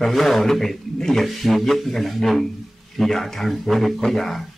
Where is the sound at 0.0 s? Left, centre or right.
Centre.